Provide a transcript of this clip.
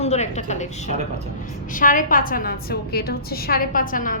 সুন্দর একটা কালেকশন। 5.5 আনা। 5.5 আনা আছে। ওকে, এটা হচ্ছে 5.5 আনা।